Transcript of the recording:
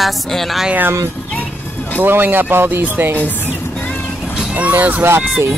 And I am blowing up all these things. And there's Roxxy.